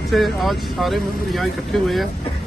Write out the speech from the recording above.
से आज सारे मेंबर यहाँ इकट्ठे हुए हैं।